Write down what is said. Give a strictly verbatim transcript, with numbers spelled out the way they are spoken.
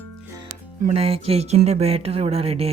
നമ്മുടെ കേക്കിന്റെ ബാറ്റർ ഇവിടെ റെഡി.